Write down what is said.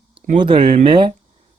무들매.